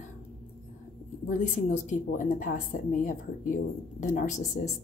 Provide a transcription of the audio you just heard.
Releasing those people in the past that may have hurt you, the narcissist,